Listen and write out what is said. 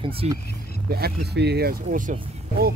Can see the atmosphere here is awesome. All